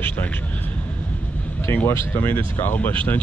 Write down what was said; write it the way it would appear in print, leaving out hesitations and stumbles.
Bastante. Quem gosta também desse carro bastante.